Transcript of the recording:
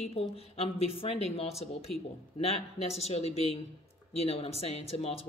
People, I'm befriending multiple people, not necessarily being, you know what I'm saying, to multiple.